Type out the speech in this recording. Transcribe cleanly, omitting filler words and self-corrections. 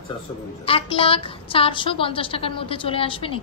1,00,450 টাকার মধ্যে চলে আসবে।